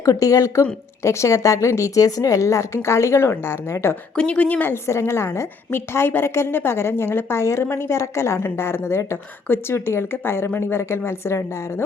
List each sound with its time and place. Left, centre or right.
0.0 s a woman's voice: left
4.1 s speech: centre
4.7 s a woman's voice: left